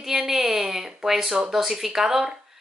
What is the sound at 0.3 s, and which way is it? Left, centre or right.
Speech, centre.